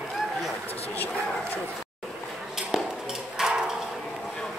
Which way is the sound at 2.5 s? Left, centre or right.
Centre.